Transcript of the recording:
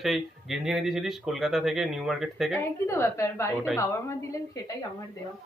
সেই গেঞ্জি এনে দিয়েছিলিস কলকাতা থেকে, নিউ মার্কেট থেকে। একই তো ব্যাপার, বাড়িতে বাবা মা দিলেন সেটাই আমার দেওয়া।